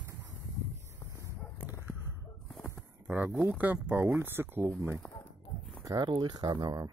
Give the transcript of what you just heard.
Прогулка по улице Клубной. Карлыханова.